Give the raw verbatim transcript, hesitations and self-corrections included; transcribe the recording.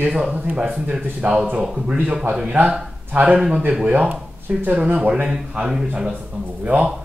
뒤에서 선생님 말씀드렸듯이 나오죠. 그 물리적 과정이란 자르는 건데 뭐예요? 실제로는 원래는 가위로 잘랐었던 거고요.